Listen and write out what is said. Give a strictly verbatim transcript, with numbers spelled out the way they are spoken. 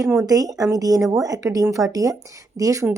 এর মধ্যেই আমি দিয়ে নেবো একটা ডিম ফাটিয়ে দিয়ে সুন্দর।